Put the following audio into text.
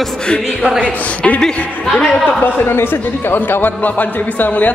Ini untuk bahasa Indonesia, jadi kawan-kawan Bola Pancing bisa melihat.